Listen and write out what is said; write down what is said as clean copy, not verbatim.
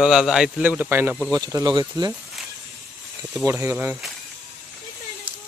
ଦାଦା ଆଇଥିଲେ, ଗୋଟେ ପାଇନାପଲ୍ ଗଛଟା ଲଗେଇଥିଲେ, କେତେ ବଡ଼ ହେଇଗଲାଣି।